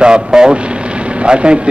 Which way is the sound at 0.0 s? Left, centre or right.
Right.